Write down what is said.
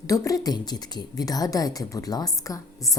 Добрий день, дітки! Відгадайте, будь ласка,